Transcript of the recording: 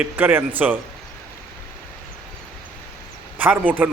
शेतकऱ्यांचं फार मोठं.